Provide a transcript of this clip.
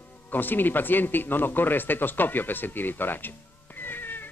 Con simili pazienti non occorre stetoscopio per sentire il torace.